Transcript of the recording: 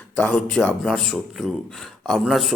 তা হচ্ছে আপনার শত্রু। আপনার।